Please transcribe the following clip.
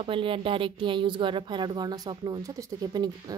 तपाईँले डाइरेक्ट यहाँ युज गरेर फाइन्ड आउट गर्न सक्नुहुन्छ, त्यस्तो केही पनि।